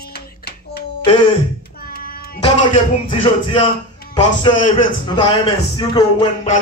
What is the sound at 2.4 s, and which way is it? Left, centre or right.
A man's voice, left.